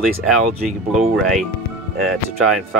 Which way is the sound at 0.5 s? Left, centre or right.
Right.